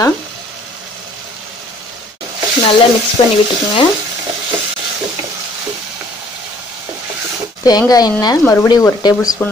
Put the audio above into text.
நல்லா மிக்ஸ் பண்ணி விட்டுக்குங்க. தேங்காய் எண்ணெய் மறுபடியும் 1 டேபிள் ஸ்பூன்.